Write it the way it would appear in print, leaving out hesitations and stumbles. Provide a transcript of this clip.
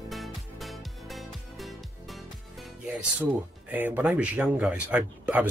Yeah, so when I was young, guys, I was